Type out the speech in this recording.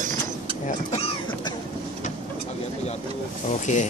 โอเค